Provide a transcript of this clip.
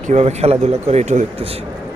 কিভাবে খেলাধুলা করে এটাও দেখতেছি।